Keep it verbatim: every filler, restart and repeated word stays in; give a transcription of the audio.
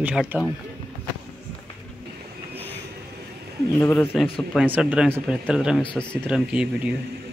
झाड़ता हूँ। देखो दोस्तों एक सौ पैंसठ द्राम, एक सौ पचहत्तर द्राम, एक सौ अस्सी द्राम की ये वीडियो है।